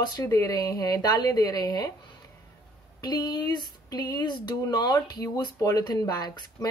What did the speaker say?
Grocery दे रहे हैं, दालें दे रहे हैं, please please do not use polythene bags.